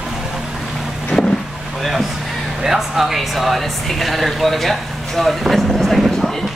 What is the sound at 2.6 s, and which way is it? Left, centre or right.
Speech, centre.